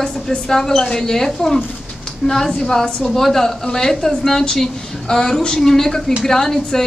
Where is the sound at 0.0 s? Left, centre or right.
Centre.